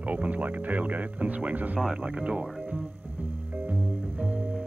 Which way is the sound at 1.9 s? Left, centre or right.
Centre.